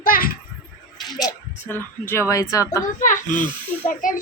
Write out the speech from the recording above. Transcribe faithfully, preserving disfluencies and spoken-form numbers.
चला, जेवायचं आता. हम्म.